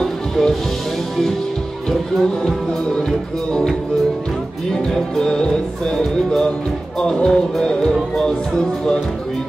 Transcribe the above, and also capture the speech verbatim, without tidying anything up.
Görmedik, yakıldı, yıkıldı yine de sevda. Ah o vefasızlar.